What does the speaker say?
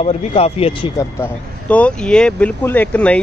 भी काफ़ी अच्छी करता है। तो ये बिल्कुल एक नई।